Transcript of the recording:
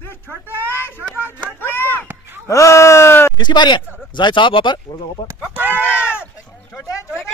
किसकी बारी है? जाहिद साहब वापर।